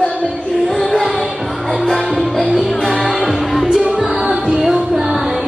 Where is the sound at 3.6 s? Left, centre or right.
Centre.